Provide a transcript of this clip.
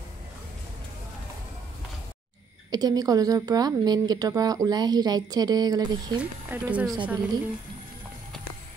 এতিয়া আমি কলেজৰ পৰা মেইন গেটৰ পৰা ওলাই আহি ৰাইট চাইডে গ'লে দেখিম এইটো ৰুচা বিল্ডিং।